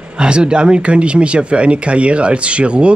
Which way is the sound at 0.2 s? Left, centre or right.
Right.